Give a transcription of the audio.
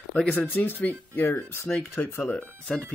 Like I said, it seems to be your snake type fella, centipede.